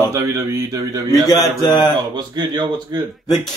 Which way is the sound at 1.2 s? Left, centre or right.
Left.